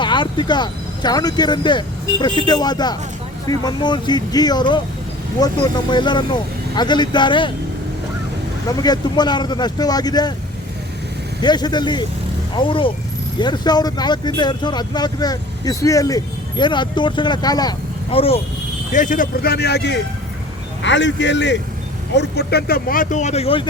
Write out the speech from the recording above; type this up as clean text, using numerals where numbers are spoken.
ಆರ್ಥಿಕ ಚಾಣಕ್ಯರೆಂದೇ ಪ್ರಸಿದ್ಧವಾದ ಶ್ರೀ ಮನಮೋಹನ್ ಸಿಂಗ್ ಜಿ ಅವರು ಇವತ್ತು ನಮ್ಮ ಎಲ್ಲರನ್ನು ಅಗಲಿದ್ದಾರೆ. ನಮಗೆ ತುಂಬಲಾರದ ನಷ್ಟವಾಗಿದೆ. ದೇಶದಲ್ಲಿ ಅವರು 2004ರಿಂದ 2014ನೇ ಇಸ್ವಿಯಲ್ಲಿ ಏನು 10 ವರ್ಷಗಳ ಕಾಲ ಅವರು ದೇಶದ ಪ್ರಧಾನಿಯಾಗಿ ಆಳ್ವಿಕೆಯಲ್ಲಿ ಅವರು ಕೊಟ್ಟಂಥ ಮಹತ್ವವಾದ ಯೋಜನೆ.